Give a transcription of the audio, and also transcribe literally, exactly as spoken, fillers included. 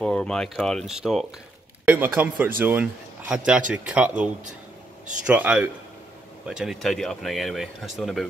For my car in stock. Out my comfort zone, I had to actually cut the old strut out, which I need to tidy it up now anyway. That's the one about.